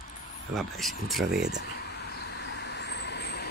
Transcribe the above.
Vabbè, si intravede.